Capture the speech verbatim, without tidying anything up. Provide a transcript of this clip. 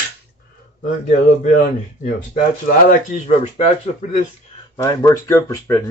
Get a little bit on your you know, spatula. I like to use rubber spatula for this. All right, it works good for spreading.